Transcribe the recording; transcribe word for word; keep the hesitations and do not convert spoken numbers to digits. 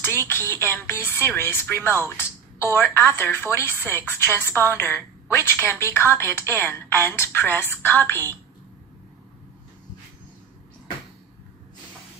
D K M B series remote or other forty-six transponder, which can be copied in, and press copy.